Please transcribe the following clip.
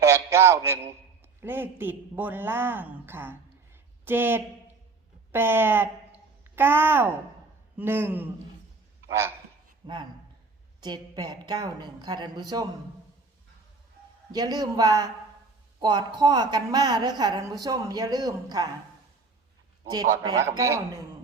891 เลขติดบนล่างค่ะ 7891 อ่า นั่น 7891 ค่ะท่านผู้ชม อย่าลืมว่ากอดข้อกันมาเด้อค่ะท่านผู้ชม อย่าลืมค่ะ 7891